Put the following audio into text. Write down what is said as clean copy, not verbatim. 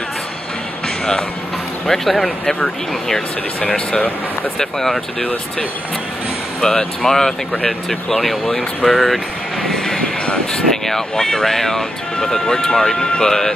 We actually haven't ever eaten here at CityCenter, so that's definitely on our to-do list too. But tomorrow I think we're heading to Colonial Williamsburg. Just hang out, walk around. We both have to work tomorrow evening, but